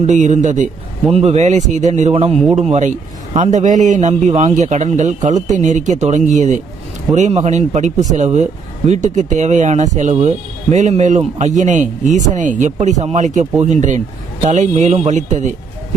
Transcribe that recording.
இருந்தது. முன்பு வேலை செய்த நிறுவனம் மூடும் வரை. அந்த வேலையை நம்பி வாங்கிய கடன்கள் கழுத்தை நெரிக்க தொடங்கியது. ஒரே மகனின் படிப்பு செலவு, வீட்டுக்கு தேவையான செலவு, மேலும் மேலும். ஐயனே ஈசனே, எப்படி சமாளிக்கப் போகின்றேன்? தலை மேலும் வலித்தது.